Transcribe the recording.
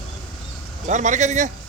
Sir மறைக்காதீங்க.